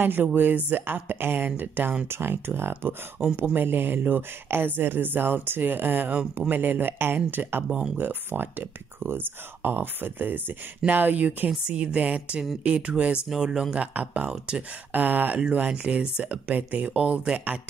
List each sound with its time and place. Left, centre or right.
0.0 s speech: right
2.0 s speech: right
3.2 s speech: centre
3.5 s speech: right
11.6 s speech: right
13.7 s speech: right
14.9 s speech: right
15.5 s speech: right
16.3 s speech: right